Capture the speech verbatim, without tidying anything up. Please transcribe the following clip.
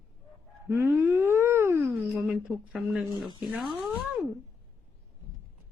อืมว่ามันทุกข์สำนึงดอกพี่น้อง